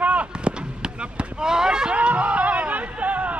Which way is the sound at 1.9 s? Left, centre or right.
Right.